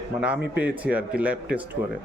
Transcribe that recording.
মানে আমি পেয়েছি আর কি ল্যাব টেস্ট করে।